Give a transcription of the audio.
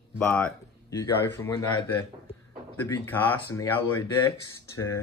But you go from when they had the big cast and the alloy decks to